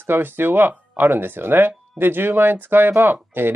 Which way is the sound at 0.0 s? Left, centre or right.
Right.